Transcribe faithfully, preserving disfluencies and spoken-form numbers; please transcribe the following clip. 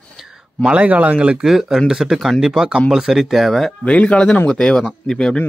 மழை காலங்களுக்கு ரெண்டு செட்டு கண்டிப்பாக கம்பல்சரி தேவை. வெயில் காலத்தையும் நமக்கு தேவை தான். இப்போ எப்படின்னு.